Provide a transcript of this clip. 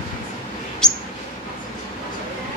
(no speech)